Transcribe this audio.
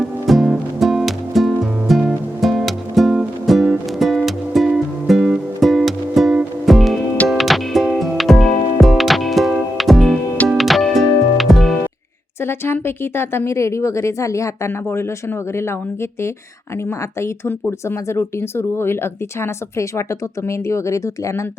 चला छानपैकी इथं आता मी रेडी वगैरे झाली, हातांना बॉडी लोशन वगैरे लावून घेते आणि मग आता इथून पुढचं माझं रुटीन सुरू होईल. अगदी छान असं फ्रेश वाटत होतं मेहंदी वगैरे धुतल्यानंतर.